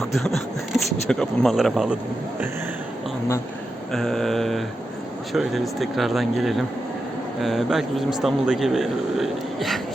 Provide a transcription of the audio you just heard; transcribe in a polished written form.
Ninja kaplumbağalara bağladım. Ondan şöyle biz tekrardan gelelim. Belki bizim İstanbul'daki.